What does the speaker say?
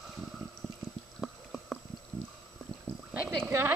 Hi, big guy.